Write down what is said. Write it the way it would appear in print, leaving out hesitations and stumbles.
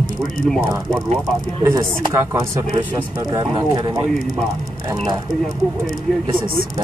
This is Car Concept Gracious Driving Academy, and this is.